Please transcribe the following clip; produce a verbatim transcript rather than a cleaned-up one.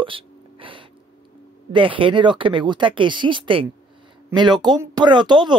De géneros que me gusta que existen. Me lo compro todo.